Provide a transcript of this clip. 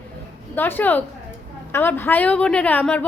দর্শক, আমার ভাই ও বোনেরা, আমার।